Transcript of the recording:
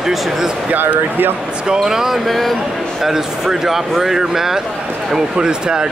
Introduce you to this guy right here. What's going on, man? That is fridge operator Matt, and we'll put his tag